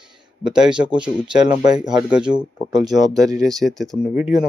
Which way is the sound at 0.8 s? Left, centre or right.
Centre.